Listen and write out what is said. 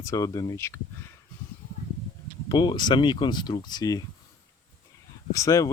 Це одиничка. По самій конструкції. Все.